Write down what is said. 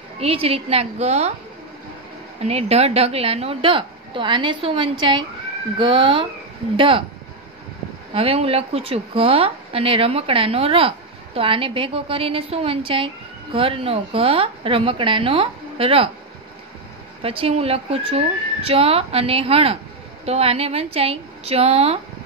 એ જ રીતના ગ અને ઢ ઢગલાનો ઢ, તો આને શું વંચાય? ગ ઢ. હવે હું લખું છું ઘ અને રમકડાનો ર, તો આને ભેગો કરીને શું વંચાય? ઘરનો ઘ, રમકડાનો ર. પછી હું લખું છું ચ અને હણ, તો આને વંચાય ચ.